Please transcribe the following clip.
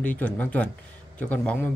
Ly chuẩn vang chuẩn. Chứ còn bóng mà.